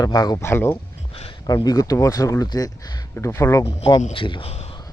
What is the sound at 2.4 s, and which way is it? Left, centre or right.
Speech, left.